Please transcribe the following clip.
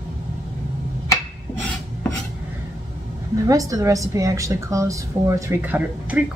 And the rest of the recipe actually calls for three